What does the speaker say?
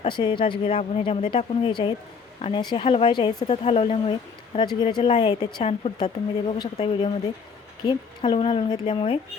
असे राजगिरा आपण ह्याच्यामध्ये टाकून घ्यायचे आहेत आणि असे हलवायचे आहेत. सतत हलवल्यामुळे राजगिऱ्याच्या लाह्या आहेत ते छान फुटतात. तुम्ही ते बघू शकता व्हिडिओमध्ये की हलवून हलवून घेतल्यामुळे.